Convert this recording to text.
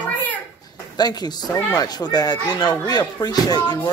Thank you so much for that. You know, we appreciate you.